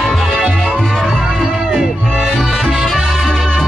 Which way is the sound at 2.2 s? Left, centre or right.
Centre.